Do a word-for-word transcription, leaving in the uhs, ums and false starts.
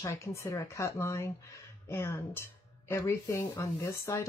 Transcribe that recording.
I consider a cut line, and everything on this side.